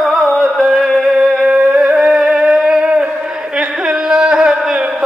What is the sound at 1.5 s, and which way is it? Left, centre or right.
Music, right.